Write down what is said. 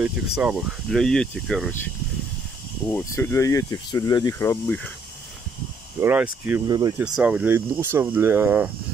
Этих самых, для йети, короче. Вот, все для йети, все для них родных. Райские, блин, эти самые, для индусов, для.